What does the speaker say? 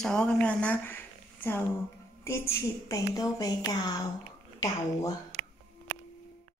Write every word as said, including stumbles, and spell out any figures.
所咁樣啦，就啲設備都比較舊啊。